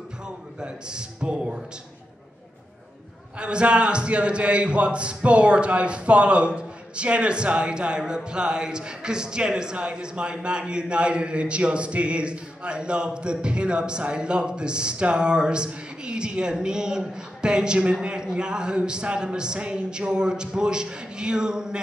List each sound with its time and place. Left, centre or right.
0.6 s a man's voice: centre
3.3 s a man's voice: right